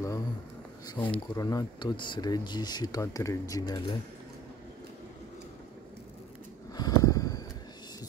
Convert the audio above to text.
S-au încoronat toți regii și toate reginele. Și